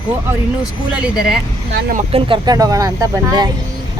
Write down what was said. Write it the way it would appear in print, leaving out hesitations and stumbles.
ಅವ್ರು ಇನ್ನೂ ಸ್ಕೂಲಲ್ಲಿದ್ದಾರೆ. ನಾನು ನಮ್ಮ ಅಕ್ಕನ ಕರ್ಕೊಂಡು ಹೋಗೋಣ ಅಂತ ಬಂದೆ.